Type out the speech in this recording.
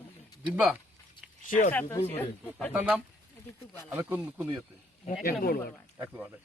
জিতবা? Sure. আপনার নাম? আমি কোন কোন ইয়েতে? এক ওয়ার্ডে।